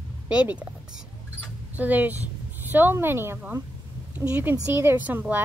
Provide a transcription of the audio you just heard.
Baby ducks. So there's so many of them. As you can see, there's some black.